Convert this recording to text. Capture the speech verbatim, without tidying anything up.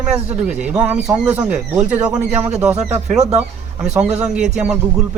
মেসেজটা ঢুকেছে এবং আমি সঙ্গে সঙ্গে বলছে যখনই যে আমাকে দশ হাজার টাকা ফেরত দাও, আমি সঙ্গে সঙ্গে গিয়েছি আমার গুগল পে।